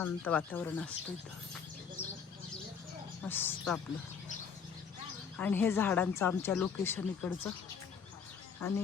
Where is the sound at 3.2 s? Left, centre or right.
Centre.